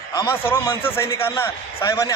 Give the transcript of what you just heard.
आम्हा सर्व मनसे सैनिकांना साहेबांनी.